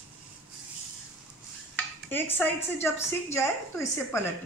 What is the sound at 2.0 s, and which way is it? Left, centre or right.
A woman's voice, centre.